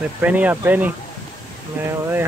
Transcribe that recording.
De penny a penny. Me.